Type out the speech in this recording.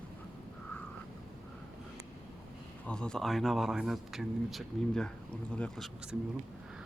Fazla da ayna var. Ayna kendimi çekmeyeyim diye oralara yaklaşmak istemiyorum.